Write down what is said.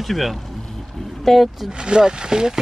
Тебя? Te drochi.